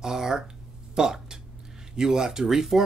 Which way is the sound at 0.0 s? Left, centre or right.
Centre.